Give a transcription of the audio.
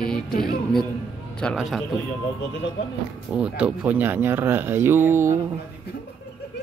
Di mute salah satu untuk punyanya Rahayu.